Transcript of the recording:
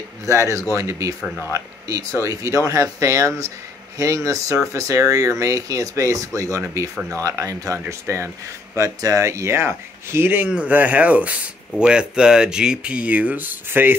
That is going to be for naught. So if you don't have fans, hitting the surface area you're making, it's basically going to be for naught, I am to understand. But yeah, heating the house with GPUs.